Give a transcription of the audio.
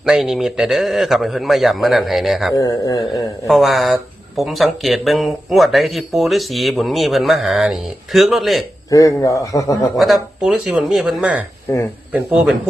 ในนิมิตแหน่เด้อครับ ให้เพิ่นมาย้ำมานั่นให้แหน่ครับ เออ เออ เออ เพราะว่าผมสังเกตเบิ่งงวดใดที่ปู่ฤาษีบุญมีเพิ่นมาหานี่ถืกโลดเลข ถืกเนาะ ว่าแต่ปู่ฤาษีบุญมีเพิ่นมา เป็นปู่เป็น